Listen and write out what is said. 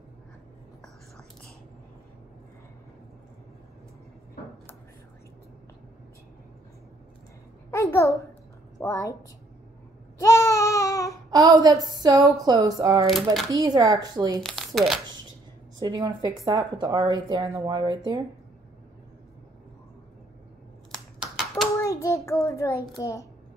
And go right there. Oh, that's so close, Ari, but these are actually switched. So do you want to fix that? Put the R right there and the Y right there. Go right there, go right there.